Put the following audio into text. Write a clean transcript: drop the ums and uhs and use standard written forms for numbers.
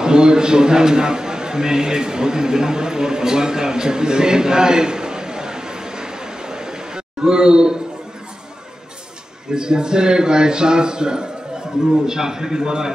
Lord Chaitanya. में ही एक बहुत ही विनम्र और भगवान का At the same time, Guru is considered by Shastra. गुरु शास्त्र के द्वारा।